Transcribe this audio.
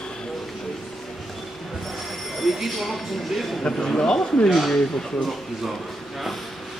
Höbbe ze hie alles meegegeve of zo?